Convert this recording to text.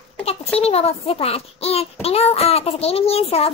We got the Chibi Robo Ziplash, and I know there's a game in here, so.